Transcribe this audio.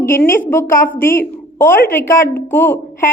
Guinness book of the world రికార్డుకు.